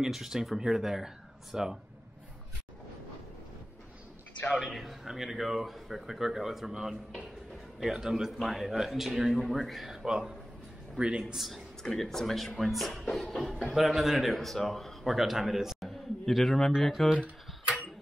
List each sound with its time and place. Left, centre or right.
0.0 s speech: centre
4.6 s a man's voice: centre
11.3 s a man's voice: centre